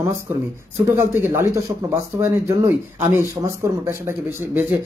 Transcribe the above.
সমাজকর্মী। ছোটকাল থেকে লালিত স্বপ্ন বাস্তবায়নের জন্যই আমি এই সমাজকর্ম পেশাটাকে বেছে।